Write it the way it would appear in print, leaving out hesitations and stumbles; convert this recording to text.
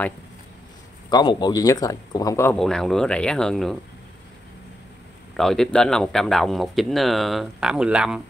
Có một bộ duy nhất thôi, cũng không có bộ nào nữa rẻ hơn nữa. Rồi tiếp đến là 100 đồng 1985.